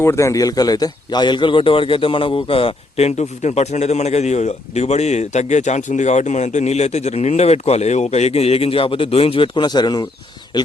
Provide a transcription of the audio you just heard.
కొడతాయండి ఎలుకలు అయితే. ఆ ఎలుకలు కొట్టేవాడికి అయితే మనకు ఒక 10 to 15% అయితే మనకి అది దిగుబడి తగ్గే ఛాన్స్ ఉంది. కాబట్టి మనం నీళ్ళు అయితే జర నిండా పెట్టుకోవాలి. ఒక ఏగించి కాకపోతే దోయించి పెట్టుకున్నా సరే నువ్వు.